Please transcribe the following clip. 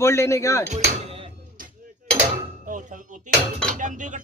बोल लेने क्या है? तो।